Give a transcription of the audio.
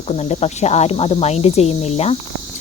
കൊടുക്കുന്നുണ്ട്. പക്ഷെ ആരും അത് മൈൻഡ് ചെയ്യുന്നില്ല.